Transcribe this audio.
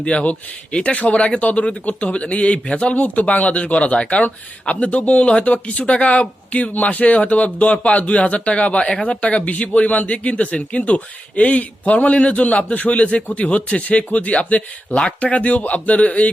দেওয়া হোক, এটা সবার আগে তদারকি করতে হবে জানি এই ভেজাল মুক্ত বাংলাদেশ গড়া যায়। কারণ আপনি দ্রব্যমূল্য হয়তো বা কিছু টাকা কি মাসে হয়তো বা 2-5 2000 টাকা বা 1000 টাকা বেশি পরিমাণ দিয়ে কিনতেছেন, কিন্তু এই ফরমালিনের জন্য আপনার শরীরে যে ক্ষতি হচ্ছে সে ক্ষতি আপনি লাখ টাকা দিয়েও আপনার এই।